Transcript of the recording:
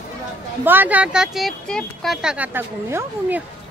बजार त चेप चेप कता कता घुम्यो घुम्यो।